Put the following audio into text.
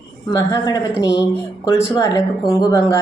మహాగణపతిని కొలుసువార్లకు కొంగు బంగారం.